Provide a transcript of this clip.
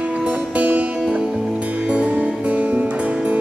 (no speech)